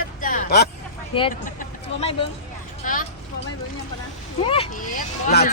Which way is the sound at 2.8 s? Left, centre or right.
Left.